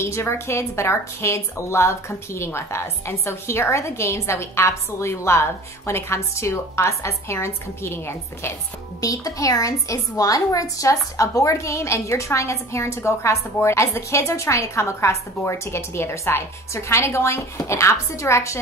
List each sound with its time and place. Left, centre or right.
0.0 s a woman's voice: left
9.0 s a woman's voice: left